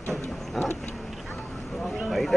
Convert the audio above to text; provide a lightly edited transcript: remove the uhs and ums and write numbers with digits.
బయట.